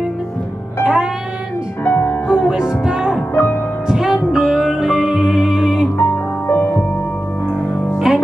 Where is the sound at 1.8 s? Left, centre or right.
Left.